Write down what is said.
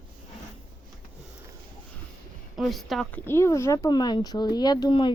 Ось так. І вже поменшили. Я думаю,